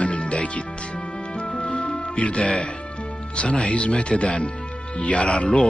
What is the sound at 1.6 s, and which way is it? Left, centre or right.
Music, left.